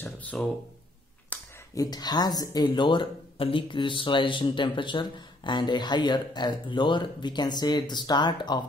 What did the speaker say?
So it has a lower recrystallization temperature and a higher lower, we can say the start of